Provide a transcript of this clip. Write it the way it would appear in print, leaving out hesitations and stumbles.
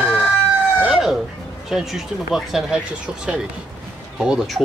Ha, sen küstün mü? Bak seni herkes çok sevir. Hava da çok.